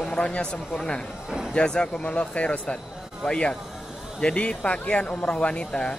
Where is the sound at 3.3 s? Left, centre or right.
Left.